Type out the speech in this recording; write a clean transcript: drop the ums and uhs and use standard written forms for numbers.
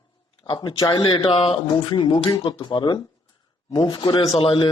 আপনি চাইলে এটা মুভিং করতে পারবেন, মুভ করে চালাইলে।